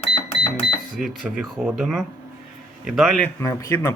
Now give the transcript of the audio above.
Звідси виходимо. І далі необхідно.